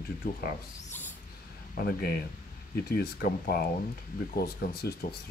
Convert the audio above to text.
Into two halves. And again, it is compound because consists of